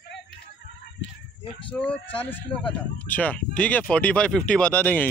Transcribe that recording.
140 kilo का था। अच्छा, ठीक है, 45-50 बता देंगे।